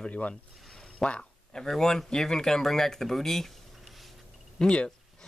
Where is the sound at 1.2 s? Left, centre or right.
Centre.